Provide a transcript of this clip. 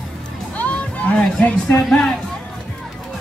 All right, take a step back.